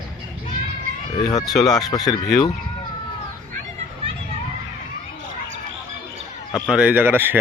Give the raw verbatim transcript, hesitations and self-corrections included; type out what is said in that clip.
এই হচ্ছে হলো আশপাশের ভিউ। আপনারা এই জায়গাটা।